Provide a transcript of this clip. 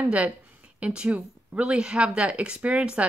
It and to really have that experience,